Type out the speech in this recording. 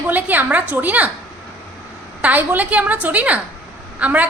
বলে কি আমরা চড়ি না? তাই বলে কি আমরা চড়ি না? আমরা।